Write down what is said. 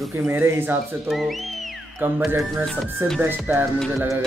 क्योंकि मेरे हिसाब से तो कम बजट में सबसे बेस्ट टायर मुझे लगा।